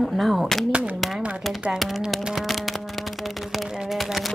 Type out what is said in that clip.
No, any, many, miny, catch.